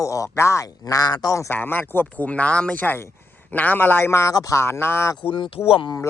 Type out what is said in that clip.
ออกได้ นาต้องสามารถควบคุมน้ำไม่ใช่ น้ำอะไรมาก็ผ่านนาคุณท่วม